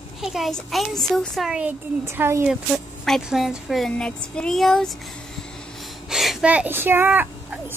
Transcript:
Hey guys, I am so sorry I didn't tell you my plans for the next videos. But here